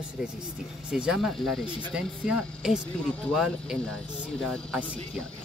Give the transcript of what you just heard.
Resistir. Se llama la resistencia espiritual en la ciudad asitiada.